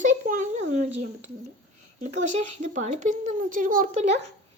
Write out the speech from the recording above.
പോകണമെങ്കിൽ അതൊന്നും ചെയ്യാൻ പറ്റുന്നില്ല എനിക്ക്. പക്ഷേ ഇത് പാളിപ്പോയെന്ന് വെച്ചാൽ കുഴപ്പമില്ല.